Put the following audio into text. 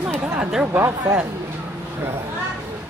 Oh my God, they're well fed.